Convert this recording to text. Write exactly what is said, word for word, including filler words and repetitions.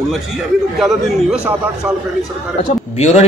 बोलना चाहिए। अभी तो ज़्यादा दिन नहीं हुए, सात आठ साल पहले सरकार। अच्छा। ब्यूरो।